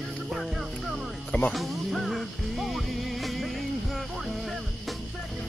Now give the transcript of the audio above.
Come on.